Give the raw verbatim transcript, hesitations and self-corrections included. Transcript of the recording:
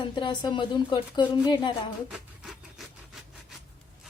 संत्रा असं मधून कट करून घेणार आहोत.